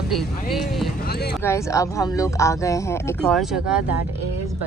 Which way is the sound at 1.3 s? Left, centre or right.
Centre.